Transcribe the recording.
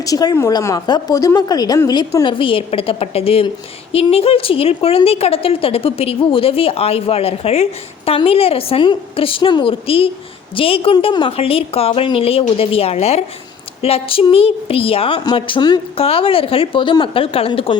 நிகழ்ச்சிகள் மூலமாக பொதுமக்களிடம் விழிப்புணர்வு ஏற்படுத்தப்பட்டது. இந்நிகழ்ச்சியில் குழந்தை கடத்தல் தடுப்பு பிரிவு உதவி ஆய்வாளர்கள் தமிழரசன், கிருஷ்ணமூர்த்தி, ஜெயங்கொண்டம் மகளிர் காவல் நிலைய உதவியாளர் லட்சுமி பிரியா மற்றும் காவலர்கள், பொதுமக்கள் கலந்து கொண்டனர்.